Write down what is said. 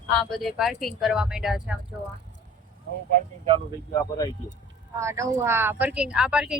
આ બધે પાર્કિંગ કરવા માંડ્યા છે, આમ જોવા. નવું પાર્કિંગ ચાલુ થઈ ગયું, આ ભરાઈ ગયું. હા, નવું, હા, પાર્કિંગ, આ પાર્કિંગ.